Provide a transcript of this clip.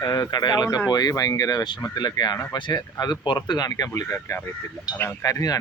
കടകളൊക്കെ പോയി ഭയങ്കര വിഷമത്തിലൊക്കെയാണ്. പക്ഷെ അത് പുറത്ത് കാണിക്കാൻ പുള്ളിക്കാർക്ക് അറിയത്തില്ല. അതാണ് കരഞ്ഞു.